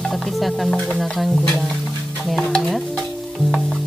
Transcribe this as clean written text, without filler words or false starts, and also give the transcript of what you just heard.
Tapi saya akan menggunakan gula merah ya.